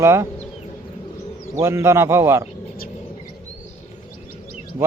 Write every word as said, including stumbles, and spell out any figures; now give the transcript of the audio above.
Vandana Pawar.